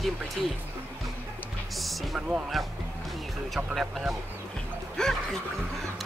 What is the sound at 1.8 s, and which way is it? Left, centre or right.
Speech, centre.